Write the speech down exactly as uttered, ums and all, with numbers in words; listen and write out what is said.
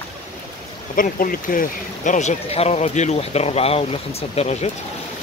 نقدر نقول لك درجه الحرارة ديالو واحد الربعه ولا خمسة درجات.